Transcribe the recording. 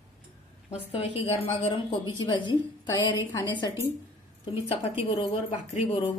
मस्तपैकी गरमागरम कोबीची भाजी तयार आहे खाण्यासाठी. तुम्ही चपाती बरोबर, भाकरी बरोबर.